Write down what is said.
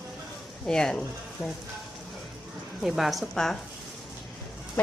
Ayan. May baso pa.